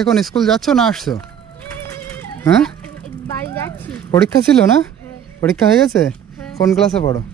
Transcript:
এখন স্কুল যাচ্ছ না আসছো? হ্যাঁ, বাড়ি যাচ্ছি। পরীক্ষা ছিল না? পরীক্ষা হয়ে গেছে? কোন ক্লাসে পড়ো?